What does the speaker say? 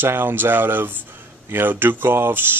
Sounds out of, you know, Dukoff's